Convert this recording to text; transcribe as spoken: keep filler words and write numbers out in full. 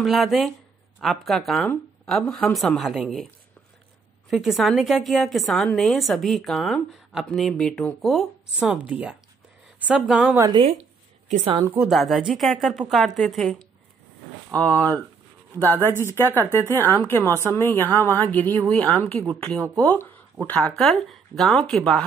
संभला दें, आपका काम अब हम संभालेंगे। फिर किसान ने क्या किया? किसान ने सभी काम अपने बेटों को सौंप दिया। सब गांव वाले किसान को दादाजी कहकर पुकारते थे। और दादाजी क्या करते थे, आम के मौसम में यहाँ वहां गिरी हुई आम की गुठलियों को उठाकर गांव के बाहर।